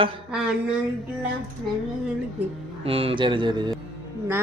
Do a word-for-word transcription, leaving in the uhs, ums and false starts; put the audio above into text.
ஆ, இன்னும் இருக்குல்ல, நிறைய இருக்கு. ம், சரி சரி சரி. நான்.